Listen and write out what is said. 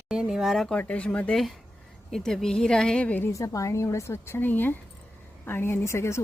निवारा कॉटेजमध्ये इथे विहीर आहे. विहिरीचं पाणी एवढं स्वच्छ नाही आहे आणि यांनी सगळे.